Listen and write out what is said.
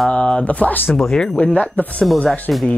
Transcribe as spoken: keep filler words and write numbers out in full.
Uh, the flash symbol here, when that the symbol is actually the